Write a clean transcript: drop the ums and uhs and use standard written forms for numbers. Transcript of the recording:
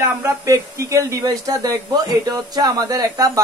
আমরা প্র্যাকটিক্যাল ডিভাইসটা দেখব। এটা হচ্ছে আমাদের একটা।